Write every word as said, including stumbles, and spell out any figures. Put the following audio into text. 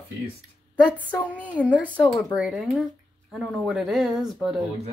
Feast. That's so mean. They're celebrating. I don't know what it is, but... Well, exactly.